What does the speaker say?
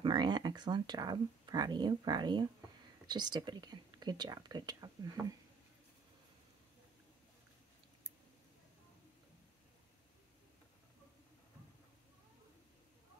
Maria. Excellent job. Proud of you, proud of you. Just dip it again. Good job, good job. Mm-hmm.